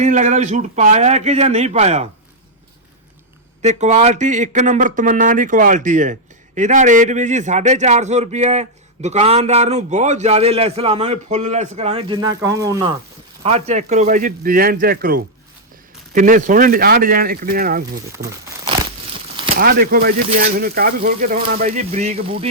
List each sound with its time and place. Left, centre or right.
0.0 s speech: right
3.6 s speech: right
18.2 s crumpling: centre
19.5 s speech: right